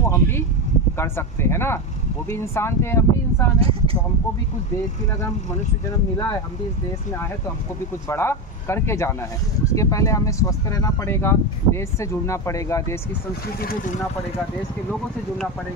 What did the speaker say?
वो हम भी कर सकते हैं ना। वो भी इंसान थे, हम भी इंसान हैं, तो हमको भी कुछ देश के लिए अगर हम मनुष्य जन्म मिला है, हम भी इस देश में आए हैं, तो हमको भी कुछ बड़ा करके जाना है। उसके पहले हमें स्वस्थ रहना पड़ेगा, देश से जुड़ना पड़ेगा, देश की संस्कृति से जुड़ना पड़ेगा, देश के लोगों से जुड़ना पड़ेगा।